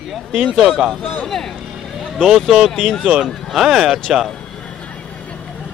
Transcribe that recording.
300 का, 200, 300 है। अच्छा।